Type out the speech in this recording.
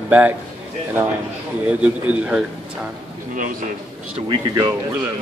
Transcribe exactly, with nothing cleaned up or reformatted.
Back, and um, yeah, it, it, it just hurt at the time. That was a, just a week ago. What are the